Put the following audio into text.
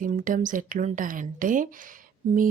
symptoms ఎట్లుంటాయంటే మీ